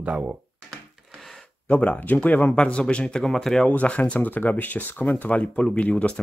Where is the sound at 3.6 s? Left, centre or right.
Left.